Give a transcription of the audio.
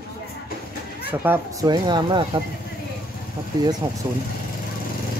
สภาพสวยงามมากครับ ครับ PS 60